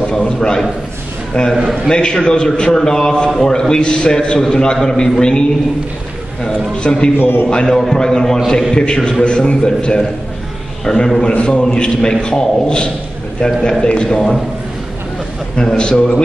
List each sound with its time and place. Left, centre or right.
0.0 s a man's voice: centre
6.4 s a man's voice: centre
7.2 s a man's voice: left
7.4 s a man's voice: centre
10.8 s a man's voice: centre
15.5 s a man's voice: centre